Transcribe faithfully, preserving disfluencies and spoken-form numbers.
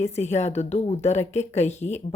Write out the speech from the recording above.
ಸಿಹಿಯಾದದ್ದು, ಉದರಕ್ಕೆ ಕಹಿ.